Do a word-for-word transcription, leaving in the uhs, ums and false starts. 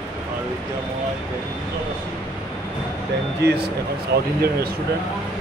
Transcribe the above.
আৰু এতিয়া মই বেঞ্জিজত আছোঁ। বেঞ্জিজ এখন south Indian restaurant.